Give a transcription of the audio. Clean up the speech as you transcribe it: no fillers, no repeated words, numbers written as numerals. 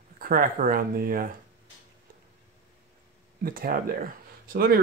A crack around the tab there. So let me